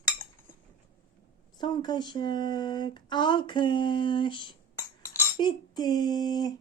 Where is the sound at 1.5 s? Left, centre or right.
Centre.